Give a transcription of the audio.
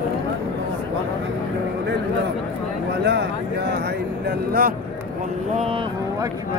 والحمد لله ولا إله إلا الله والله أكبر.